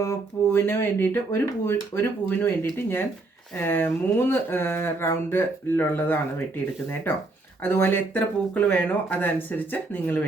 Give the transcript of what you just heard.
പൂവിന് വേണ്ടിയിട്ട് ഒരു പൂവിന് വേണ്ടിയിട്ട് ഞാൻ 3 റൗണ്ടിലുള്ളതാണ് വെട്ടിയെടുക്കുന്നത് കേട്ടോ. അതുപോലെ എത്ര പൂക്കൾ വേണോ അതനുസരിച്ച് നിങ്ങൾ.